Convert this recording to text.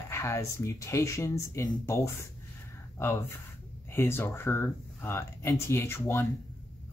Has mutations in both of his or her NTH1